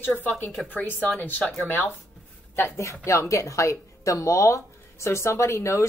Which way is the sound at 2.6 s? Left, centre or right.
Left.